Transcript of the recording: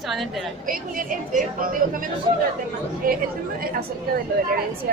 Se van a enterar. Oye, Julián, digo, cambiando un poquito de tema, el tema acerca de lo de la herencia.